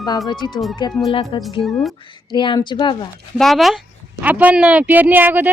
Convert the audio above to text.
बाबाची थोडक्यात मुलाखत घेऊ. रे आमचे बाबा. बाबा, आपण पेरणी अगोदर.